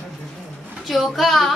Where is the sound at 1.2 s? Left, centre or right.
Centre.